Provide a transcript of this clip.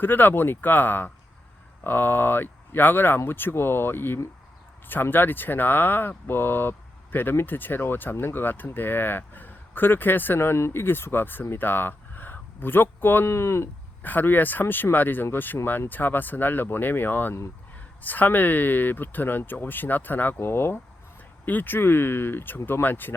그러다 보니까 약을 안 묻히고 이 잠자리채나 뭐 배드민턴 채로 잡는 것 같은데 그렇게 해서는 이길 수가 없습니다. 무조건 하루에 30마리 정도씩만 잡아서 날려보내면 3일부터는 조금씩 나타나고 일주일 정도만 지나.